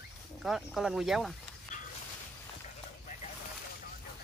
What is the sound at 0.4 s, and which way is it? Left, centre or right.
Speech, centre.